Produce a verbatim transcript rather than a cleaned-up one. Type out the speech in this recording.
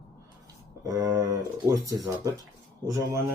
Е, ось цей запит уже у мене.